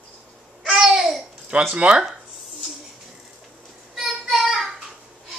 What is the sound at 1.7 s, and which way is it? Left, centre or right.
Speech, right.